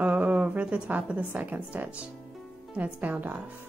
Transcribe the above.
Over the top of the second stitch, and it's bound off.